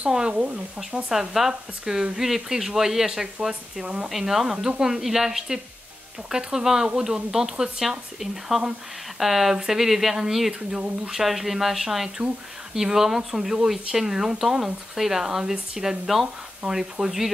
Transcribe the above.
100 €, donc franchement ça va parce que vu les prix que je voyais à chaque fois c'était vraiment énorme. Donc il a acheté pour 80 € d'entretien, c'est énorme. Vous savez les vernis, les trucs de rebouchage, les machins et tout. Il veut vraiment que son bureau il tienne longtemps, donc c'est pour ça qu'il a investi là-dedans, dans les produits.